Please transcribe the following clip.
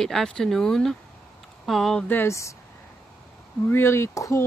Afternoon, all this really cool.